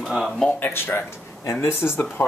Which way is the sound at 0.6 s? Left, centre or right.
Left.